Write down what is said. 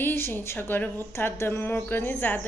E, gente, agora eu vou tá dando uma organizada.